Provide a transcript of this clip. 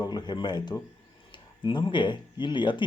ಹೆಮ್ಮೆ ಆಯಿತು ನಮಗೆ. ಇಲ್ಲಿ ಅತಿ.